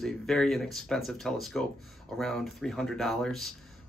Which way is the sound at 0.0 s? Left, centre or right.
Centre.